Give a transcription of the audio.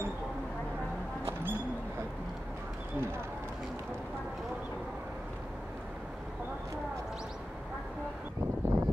うん。